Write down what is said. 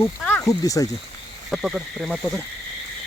खूप खूप दिसायचे. पकड, प्रेमात पकड.